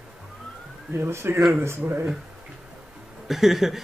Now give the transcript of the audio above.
Yeah, let's just go this way.